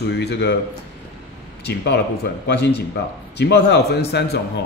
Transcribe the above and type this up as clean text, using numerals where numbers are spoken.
属于这个警报的部分，关心警报。警报它有分三种。